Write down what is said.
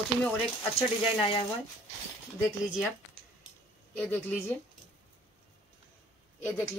मोती में और एक अच्छा डिजाइन आया हुआ है, देख लीजिए आप, ये देख लीजिए, ये देख लीजिए।